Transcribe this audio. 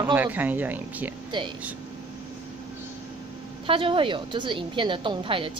我们来看一下影片。对，它就会有就是影片的动态的。